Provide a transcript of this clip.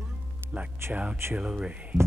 Like Chowchilla Ray.